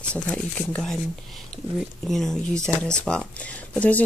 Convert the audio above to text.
so that you can go ahead and, you know, use that as well. But those are